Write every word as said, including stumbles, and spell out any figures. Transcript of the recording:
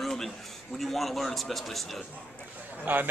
Room, and when you want to learn, it's the best place to do it. Uh,